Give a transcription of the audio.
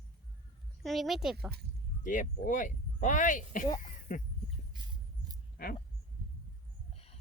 น้ำมิกไม่เจ็บเหรอ เจ็บโอ้ยโอ้ย เอ๊ะ เอ้า